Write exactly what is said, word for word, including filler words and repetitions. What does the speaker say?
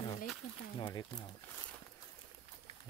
เล็ก หน่อเล็กไม่เอา